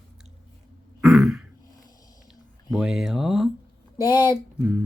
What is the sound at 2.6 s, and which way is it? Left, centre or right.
Speech, centre.